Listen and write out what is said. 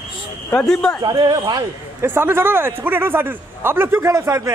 प्रदीप भाई, अरे भाई ये सामने चढ़ो ना, चिकोटी हटो साइड। आप लोग क्यों खेलो साइड में?